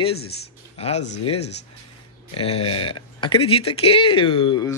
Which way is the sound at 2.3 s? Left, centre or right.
Centre.